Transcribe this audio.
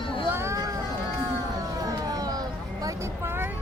Wow! Party party!